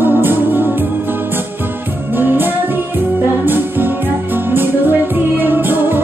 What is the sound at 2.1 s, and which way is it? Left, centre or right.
Music, right.